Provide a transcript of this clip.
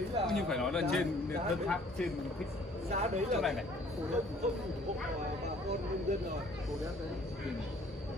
Cũng như phải nói là trên thân thác, trên thích giá đấy là chỗ này này. Không ủng hộ bà con nông dân rồi.